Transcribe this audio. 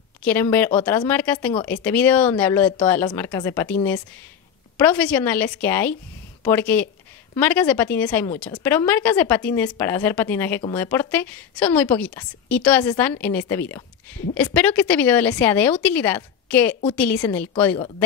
Quieren ver otras marcas, tengo este video donde hablo de todas las marcas de patines profesionales que hay, porque marcas de patines hay muchas, pero marcas de patines para hacer patinaje como deporte son muy poquitas y todas están en este video. Espero que este video les sea de utilidad, que utilicen el código.